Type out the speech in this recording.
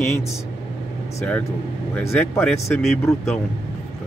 Certo? O Rezek parece ser meio brutão.